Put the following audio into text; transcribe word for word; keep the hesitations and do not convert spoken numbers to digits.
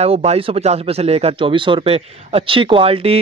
वो बाईस सौ पचास रुपये से लेकर चौबीस सौ रुपये। अच्छी क्वालिटी।